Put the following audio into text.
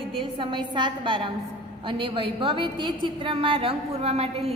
લીધેલ સમય 7 બારાંશ અને વૈભવે તે ચિત્રમાં રંગ પૂરવા માટે.